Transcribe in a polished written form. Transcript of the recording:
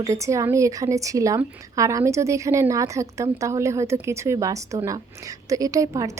ঘটেছে, আমি এখানে ছিলাম, আর আমি যদি এখানে না থাকতাম তাহলে হয়তো কিছুই বাঁচত না। তো এটাই পার্থক্য।